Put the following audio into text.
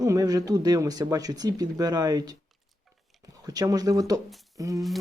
Ну, ми вже тут дивимося, бачу, ці підбирають. Хоча, можливо, то.